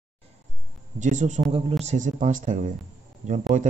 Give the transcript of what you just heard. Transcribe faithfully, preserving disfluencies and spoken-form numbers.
যেসব সংখ্যাগুলোর শেষে পাঁচ থাকবে, যেমন পঁয়তাল্লিশ।